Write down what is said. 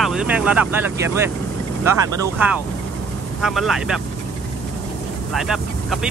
หรือแม่งระดับไร่ละเกียนเว้ยแล้วหันมาดูข้าว ถ้ามันไหลแบบ กระปี้